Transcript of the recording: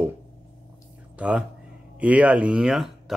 Tá? E a linha, tá?